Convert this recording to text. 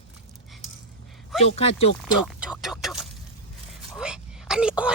จกค่ะ จก จก จก จก จก โอ้ย อันนี้อ่อน